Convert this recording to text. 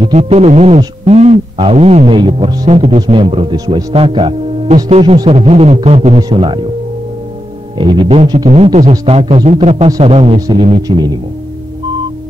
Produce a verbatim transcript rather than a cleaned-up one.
De que pelo menos um a um vírgula cinco por cento dos membros de sua estaca estejam servindo no campo missionário. É evidente que muitas estacas ultrapassarão esse limite mínimo.